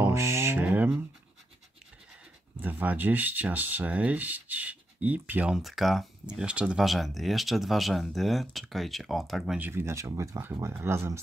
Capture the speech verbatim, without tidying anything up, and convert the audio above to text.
Osiem, dwadzieścia sześć i piątka. Jeszcze dwa rzędy, jeszcze dwa rzędy. Czekajcie, o, tak będzie widać obydwa chyba razem.